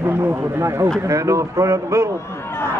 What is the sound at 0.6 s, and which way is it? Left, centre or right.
Speech, right.